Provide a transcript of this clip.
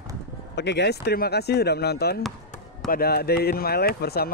Oke guys, terima kasih sudah menonton pada Day in My Life bersama.